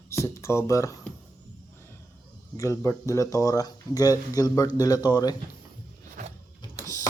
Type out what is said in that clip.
Seat cover. Gilbert de la Torre. Gilbert de la Torre.